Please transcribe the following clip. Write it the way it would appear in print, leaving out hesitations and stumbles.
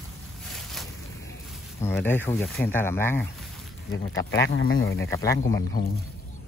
Rồi đây khu vực thì người ta làm láng, nhưng mà cặp láng mấy người này cặp láng của mình không.